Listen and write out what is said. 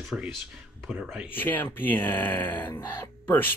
Freeze. Put it right here. Champion Burst.